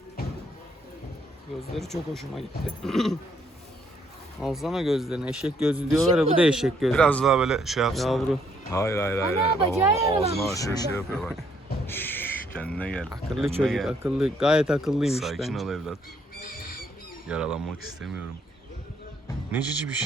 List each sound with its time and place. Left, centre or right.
1.7 s speech: centre
4.4 s speech: centre
9.6 s speech: centre
10.4 s speech: centre
11.9 s a sound: centre
13.1 s speech: centre
16.4 s owl: left
17.2 s speech: centre